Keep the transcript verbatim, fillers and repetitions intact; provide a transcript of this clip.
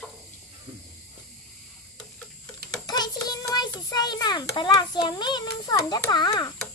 ไข่สี่หน่วยสิใส่น้ำปลาร้าเสียเม่หนึ่งช้อนเด้อจ้า